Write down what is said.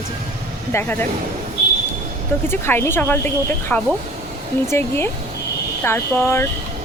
দেখা যাক। তো কিছু খাইনি সকাল থেকে উঠে, খাবো নিচে গিয়ে, তারপর।